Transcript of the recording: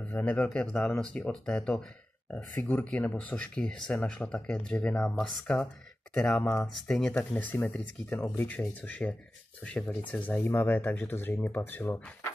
V nevelké vzdálenosti od této figurky nebo sošky se našla také dřevěná maska, která má stejně tak nesymetrický ten obličej, což je velice zajímavé, takže to zřejmě patřilo.